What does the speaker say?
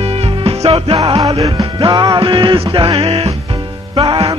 So darling, darling, stand by.